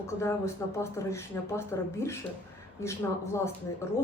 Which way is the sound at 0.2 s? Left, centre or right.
Centre.